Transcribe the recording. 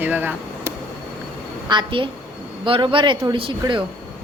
हे बघा, आत ये. बरोबर आहे, थोडीशी इकडे हो.